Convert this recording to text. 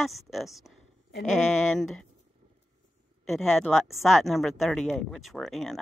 Us. And it had site number 38, which we're in.